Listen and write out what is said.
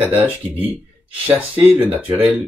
Adage qui dit « Chasser le naturel